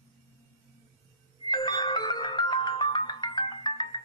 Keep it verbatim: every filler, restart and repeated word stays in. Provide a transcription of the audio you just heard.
(no speech)